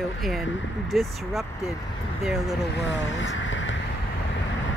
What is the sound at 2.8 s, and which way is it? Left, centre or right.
Speech, left.